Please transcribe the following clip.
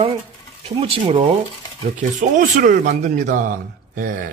초무침으로 이렇게 소스를 만듭니다. 예.